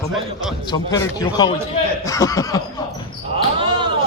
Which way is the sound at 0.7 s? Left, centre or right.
Centre.